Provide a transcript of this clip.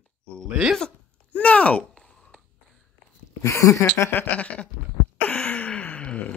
Live? No!